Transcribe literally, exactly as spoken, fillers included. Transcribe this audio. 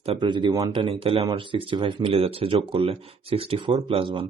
তারপরে যদি ওয়ানটা নেই, তাহলে আমার সিক্সটি ফাইভ মিলে যাচ্ছে যোগ করলে, sixty four plus one.